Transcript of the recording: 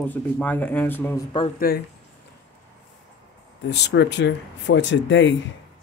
Supposed to be Maya Angelou's birthday. The scripture for today.